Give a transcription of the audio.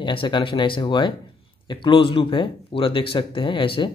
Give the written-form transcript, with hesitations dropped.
ऐसे कनेक्शन ऐसे हुआ है, एक क्लोज लूप है पूरा, देख सकते हैं ऐसे।